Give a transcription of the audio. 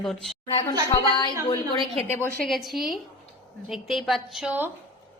আমরা এখন সবাই গোল করে খেতে বসে গেছি, দেখতেই পাচ্ছ।